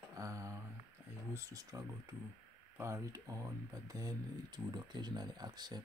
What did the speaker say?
I used to struggle to power it on, but then it would occasionally accept.